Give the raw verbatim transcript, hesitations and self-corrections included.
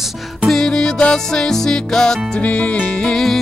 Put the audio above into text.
Ferida sem cicatriz.